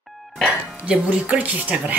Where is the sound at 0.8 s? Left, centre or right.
Right.